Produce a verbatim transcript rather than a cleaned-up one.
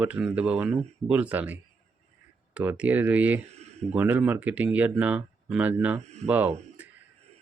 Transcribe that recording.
Button દબાવવાનું ભૂલતા નહીં. તો અત્યારે જોઈએ ગોંડલ માર્કેટિંગ યાર્ડના અનાજના ભાવ.